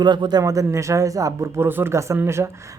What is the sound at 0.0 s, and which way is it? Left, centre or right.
Speech, right.